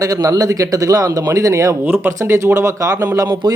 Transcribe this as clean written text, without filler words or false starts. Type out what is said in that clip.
நல்லது கெட்டதுக்கெல்லாம் அந்த மனிதனைய 1% கூடவா காரணம் இல்லாம போய்.